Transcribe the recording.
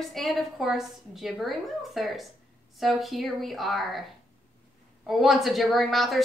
And of course, Jibberymouthers. So here we are. Once a Jibbery Mouther,